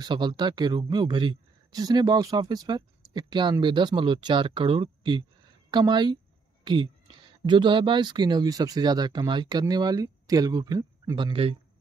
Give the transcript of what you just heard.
सफलता के रूप में उभरी, जिसने बॉक्स ऑफिस पर 91.4 करोड़ की कमाई की, जो 2022 की नौवीं सबसे ज़्यादा कमाई करने वाली तेलुगु फिल्म बन गई।